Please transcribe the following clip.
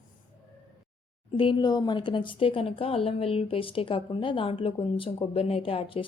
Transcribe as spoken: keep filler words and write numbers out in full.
దీనిలో మనకి నచ్చితే కనుక అల్లం వెల్లుల్లి పేస్టే కాకుండా దాంట్లో కొంచెం కొబ్బరిని అయితే యాడ్ చేసి.